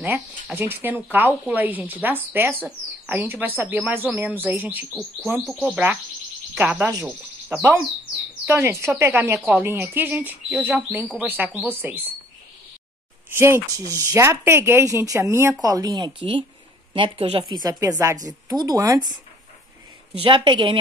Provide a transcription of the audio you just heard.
Né? A gente tendo o cálculo aí, gente, das peças, a gente vai saber mais ou menos aí, gente, o quanto cobrar cada jogo, tá bom? Então, gente, deixa eu pegar minha colinha aqui, gente, e eu já venho conversar com vocês. Gente, já peguei, gente, a minha colinha aqui, né? Porque eu já fiz a pesagem de tudo antes. Já peguei minha